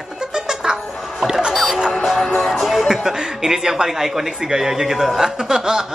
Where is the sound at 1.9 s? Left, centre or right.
Centre.